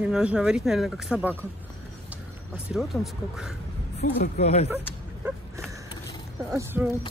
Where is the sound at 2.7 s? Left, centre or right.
Centre.